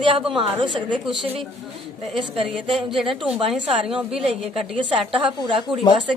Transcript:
अस बमार होई सकदे कुछ बी, ते इस करियै ते जेह्ड़ियां टूंबां ही सारियां ओह् बी लेई गे कड्ढियै, सैट्ट हा पूरा कुड़ी वास्तै।